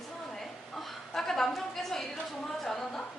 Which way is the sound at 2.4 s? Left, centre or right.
Centre.